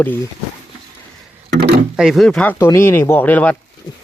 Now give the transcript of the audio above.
ดี ไอ้พืชผักตัวนี้นี่บอกเลยว่า